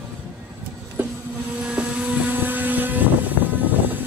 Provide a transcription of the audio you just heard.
(no speech)